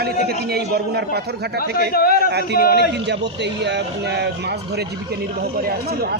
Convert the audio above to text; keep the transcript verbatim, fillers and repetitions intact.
থেকে তিনি এই বরগুনার পাথরঘাটা থেকে তিনি অনেকদিন যাবৎ এই মাছ ধরে জীবিকা নির্বাহ করে আসছিল।